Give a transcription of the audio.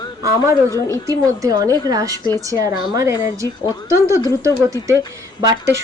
আমার ওজন ইতিমধ্যে অনেক হ্রাস পেয়েছে আর আমার এনার্জি অত্যন্ত দ্রুত গতিতে বাড়তে।